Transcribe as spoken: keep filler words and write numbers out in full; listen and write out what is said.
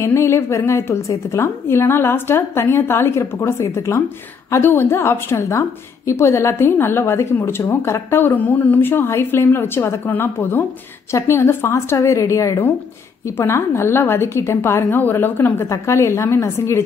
எண்ணெயிலே பெருங்காயத்தூள் சேர்த்துக்கலாம், இல்லைனா லாஸ்ட்டாக தனியாக தாளிக்கிறப்ப கூட சேர்த்துக்கலாம். அதுவும் வந்து ஆப்ஷனல் தான். இப்போ இது எல்லாத்தையும் நல்லா வதக்கி முடிச்சிருவோம். கரெக்டாக ஒரு மூணு நிமிஷம் ஹை ஃப்ளேமில் வச்சு வதக்கணும்னா போதும், சட்னி வந்து ஃபாஸ்ட்டாகவே ரெடி ஆகிடும். இப்போ நான் நல்லா வதக்கிட்டேன் பாருங்கள். ஓரளவுக்கு நமக்கு தக்காளி எல்லாமே நசுங்கிடுச்சு.